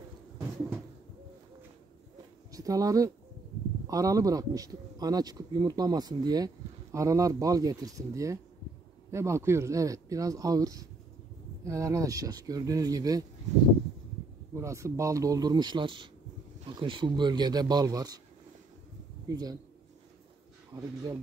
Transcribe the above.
Çıtaları aralı bırakmıştık. Ana çıkıp yumurtlamasın diye, arılar bal getirsin diye. Ve bakıyoruz. Evet, biraz ağır. Evet arkadaşlar, gördüğünüz gibi burası bal doldurmuşlar. Bakın şu bölgede bal var. Güzel. Arı güzel.